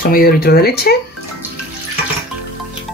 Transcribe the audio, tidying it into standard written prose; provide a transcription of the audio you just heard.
Medio litro de leche.